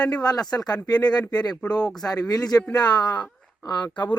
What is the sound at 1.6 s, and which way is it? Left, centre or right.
Speech, centre.